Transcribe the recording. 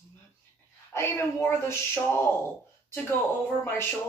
I even wore the shawl to go over my shoulder.